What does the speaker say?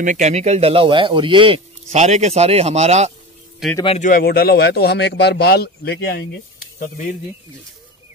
में केमिकल डला हुआ है और ये सारे के सारे हमारा ट्रीटमेंट जो है वो डला हुआ है। तो हम एक बार बाल लेके आएंगे सतबीर जी।